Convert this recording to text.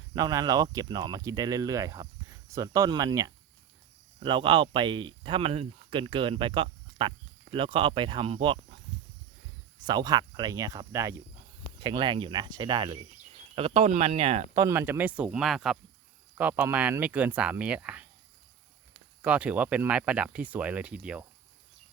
นอกนั้นเราก็เก็บหน่อมากินได้เรื่อยๆครับ ส่วนต้นมันเนี่ย เราก็เอาไปถ้ามันเกินๆไปก็ตัดแล้วก็เอาไปทำพวก เสาผักอะไรเงี้ยครับ ได้อยู่แข็งแรงอยู่นะใช้ได้เลย แล้วก็ต้นมันเนี่ยต้นมันจะไม่สูงมากครับ ก็ประมาณไม่เกิน 3 เมตรอ่ะ ก็ถือว่าเป็นไม้ประดับที่สวยเลยทีเดียว